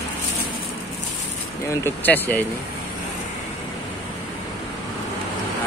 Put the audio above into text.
Ini untuk cas ya ini.